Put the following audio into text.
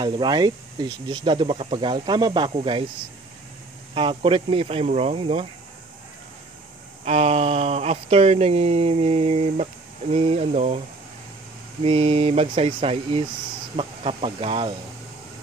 Right? Diosdado Macapagal. Tama ba ako, guys? Correct me if I'm wrong, no? After ni Magsaysay is Macapagal.